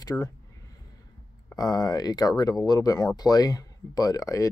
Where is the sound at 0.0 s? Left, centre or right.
Centre.